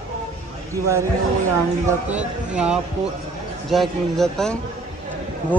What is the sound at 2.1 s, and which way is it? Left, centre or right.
Speech, centre.